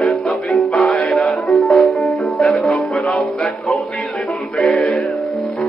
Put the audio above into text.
There's nothing finer than the comfort of that cozy little bed.